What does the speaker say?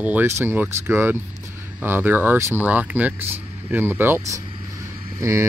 The lacing looks good. There are some rock nicks in the belts.